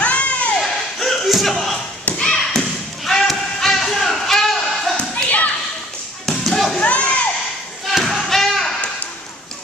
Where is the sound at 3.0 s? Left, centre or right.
Centre.